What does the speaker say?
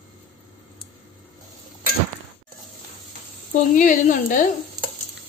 പൊങ്ങി വരുന്നുണ്ട്.